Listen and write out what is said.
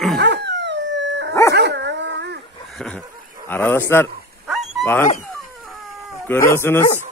Arkadaşlar bakın, görüyorsunuz.